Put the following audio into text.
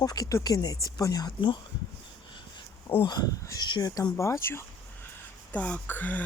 Ковки то кінець, понятно. О, що я там бачу? Так.